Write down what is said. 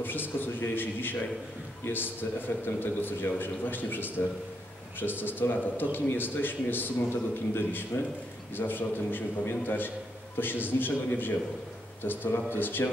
To wszystko, co dzieje się dzisiaj, jest efektem tego, co działo się właśnie przez te 100 lata. To, kim jesteśmy, jest sumą tego, kim byliśmy i zawsze o tym musimy pamiętać. To się z niczego nie wzięło. Te 100 lat to jest ciężka.